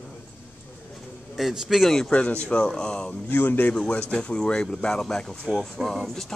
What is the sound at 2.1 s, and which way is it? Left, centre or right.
A man's voice, left.